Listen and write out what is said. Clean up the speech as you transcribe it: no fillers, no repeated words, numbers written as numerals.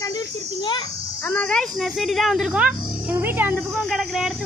கண்டுபிடிச்சிருப்பீங்க. ஆமாம் guys, nursery தான் வந்திருக்கோம். எங்கள் வீட்டு அந்த பக்கம் கிடக்கிற இடத்துக்கு.